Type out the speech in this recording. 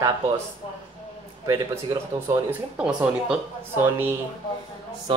Tapos, pwede po siguro katong Sony. Unsa itong Sony to? Sony.